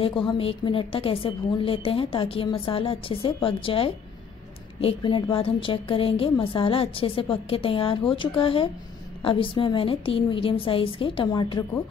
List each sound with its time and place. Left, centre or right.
0.0 s a woman's voice: left